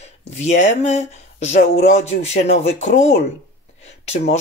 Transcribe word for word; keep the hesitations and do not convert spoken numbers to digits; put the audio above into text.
Wiemy, że urodził się nowy król. Czy może